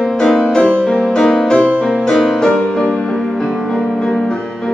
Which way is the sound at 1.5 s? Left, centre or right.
Left.